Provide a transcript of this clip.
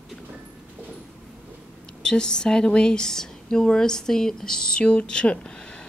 Just sideways, you will see a suture.